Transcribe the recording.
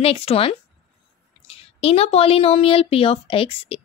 Next one, in a polynomial p of x,